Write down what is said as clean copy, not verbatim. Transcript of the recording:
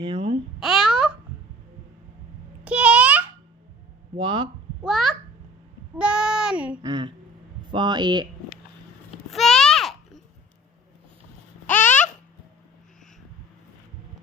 L L K Walk. Walk เดิน อ่ะ for a F S.